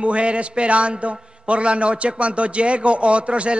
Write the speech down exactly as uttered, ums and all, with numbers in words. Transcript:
Mujer esperando por la noche cuando llego, otro se